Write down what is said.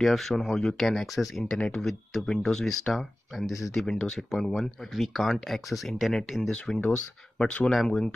I have shown how you can access internet with the Windows Vista, and this is the Windows 8.1, but we can't access internet in this Windows. But soon I am going